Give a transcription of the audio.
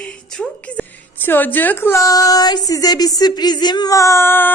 Çok güzel. Çocuklar, size bir sürprizim var.